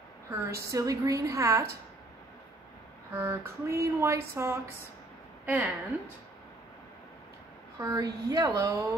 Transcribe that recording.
Her silly green hat, her clean white socks, and her yellow